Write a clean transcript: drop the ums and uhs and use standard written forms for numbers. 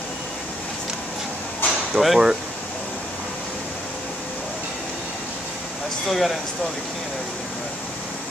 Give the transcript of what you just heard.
Go for it. I still gotta install the key and everything, but.